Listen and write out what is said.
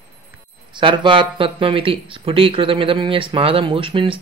सर्वात्मत्वमिति स्फुटीकृतमिदं यस्मादमूष्मिन्।